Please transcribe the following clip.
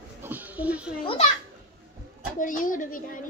What are you gonna be, Daddy?